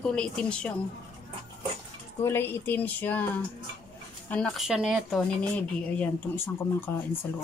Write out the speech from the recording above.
Kulay itim siya, oh. Kulay itim siya. Anak siya neto, ni Negi. Ayan, itong isang kumakain sa loob.